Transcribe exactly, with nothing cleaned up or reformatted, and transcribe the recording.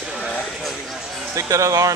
Stick that other arm.